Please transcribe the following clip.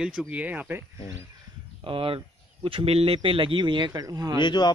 मिल चुकी है यहाँ पे और कुछ मिलने पे लगी हुई है। हाँ। ये जो।